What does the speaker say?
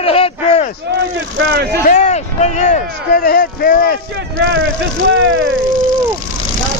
Ahead, Paris. Paris, Paris, right here. Straight ahead, Paris. Paris, this way.